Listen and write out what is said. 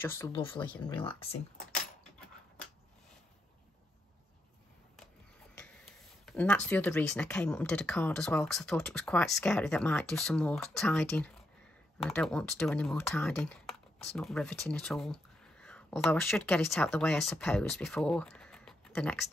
Just lovely and relaxing. And that's the other reason I came up and did a card as well, because I thought it was quite scary that I might do some more tidying. And I don't want to do any more tidying. It's not riveting at all. Although I should get it out the way, I suppose, before the next